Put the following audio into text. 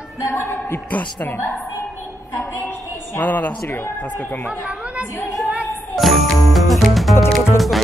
いっぱい走ったね。まだまだ走るよ、タスクくんも。こっちこっちこっちこっち。